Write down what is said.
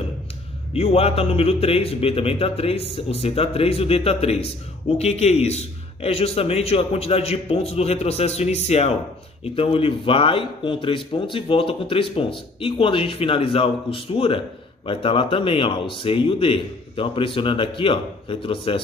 E o A está número 3, o B também está 3, o C está 3 e o D está 3. O que que é isso? É justamente a quantidade de pontos do retrocesso inicial. Então ele vai com 3 pontos e volta com 3 pontos. E quando a gente finalizar a costura, vai estar lá também, ó, o C e o D. Então pressionando aqui, ó, retrocesso.